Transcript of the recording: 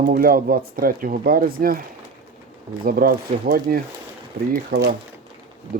Замовляв 23 березня, забрав сьогодні, приїхала.